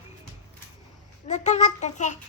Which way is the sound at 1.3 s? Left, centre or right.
Left.